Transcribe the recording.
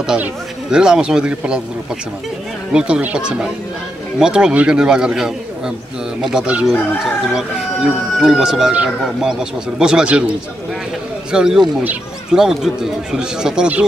धेरै लामो समयदेखि प्रजातन्त्रको पक्षमा, लोकतन्त्रको पक्षमा महत्त्वपूर्ण भूमिका निर्वाह गरेका मतदाताज्यूहरू हुनुहुन्छ अथवा यो टोल बसोबासमा बसोबासीहरू हुनुहुन्छ। त्यस कारण यो चुनाव जित सुनिश्चित छ। तर जो।